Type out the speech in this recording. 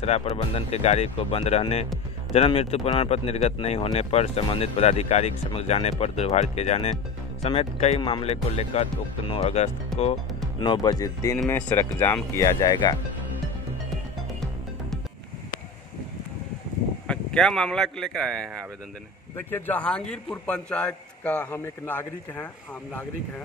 प्रबंधन के गाड़ी को बंद रहने, जन्म मृत्यु प्रमाण पत्र निर्गत नहीं होने पर संबंधित पदाधिकारी के समक्ष जाने पर दुर्व्यवहार किए जाने समेत कई मामले को लेकर उक्त 9 अगस्त को 9 बजे दिन में सड़क जाम किया जाएगा। क्या मामला को लेकर आए हैं आवेदन देने? देखिए, जहांगीरपुर पंचायत का हम एक नागरिक हैं, आम नागरिक हैं।